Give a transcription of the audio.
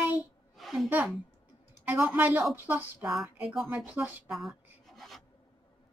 And boom. I got my little plus back. I got my plus back.